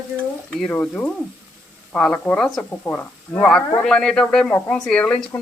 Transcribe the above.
ఈరోజు పాలకూర, చుక్కకూర. నువ్వు ఆకుకూరలు అనేటప్పుడే ముఖం సీరలించుకుంటా.